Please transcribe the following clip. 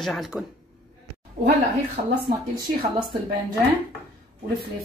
ارجع لكم. وهلا هيك خلصنا كل شيء، خلصت الباذنجان والفلفل.